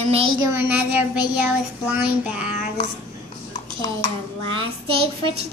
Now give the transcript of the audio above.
I may do another video with blind bags. Okay, our last day for today.